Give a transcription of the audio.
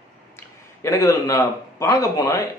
எனக்கு இதில் நான் பார்க்க போனால்.